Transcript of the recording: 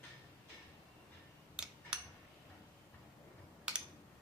(no speech)